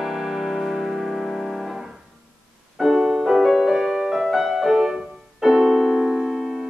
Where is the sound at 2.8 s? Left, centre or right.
Centre.